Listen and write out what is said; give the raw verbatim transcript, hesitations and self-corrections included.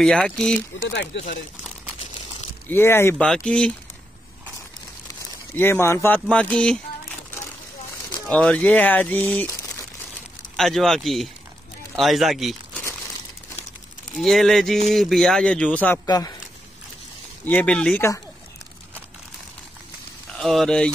यहाँ की, उधर बैठ जाओ सारे। ये है हिब्बा की, ये ईमान फातिमा की और ये है जी अजवा की, आयजा की। ये ले जी भैया, ये जूस आपका, ये बिल्ली का और।